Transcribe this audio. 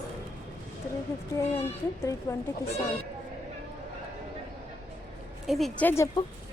350 అంటే 320కి ఇస్తాను. ఇది ఇచ్చేది చెప్పు.